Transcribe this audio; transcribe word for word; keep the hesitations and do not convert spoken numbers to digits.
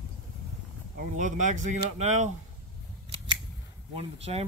I'm gonna load the magazine up now. One in the chamber.